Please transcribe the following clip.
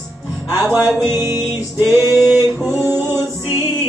How I wish they could see.